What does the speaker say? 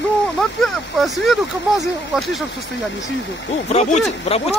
Ну, с виду КамАЗы в отличном состоянии, с виду. Ну, в работе.